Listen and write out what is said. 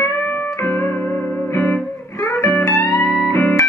(no speech)